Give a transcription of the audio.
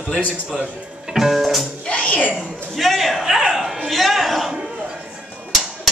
Blues Explosion. Yeah! Yeah! Yeah! Yeah!